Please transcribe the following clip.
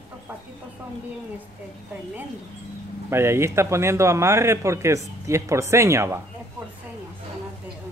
Estos patitos son bien tremendos. Vaya, ahí está poniendo amarre porque es por seña, va. Es por seña, son las de